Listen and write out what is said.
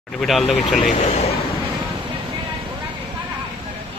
भी डाल दोगे चलेगा।